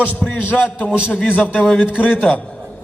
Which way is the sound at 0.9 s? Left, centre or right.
Right.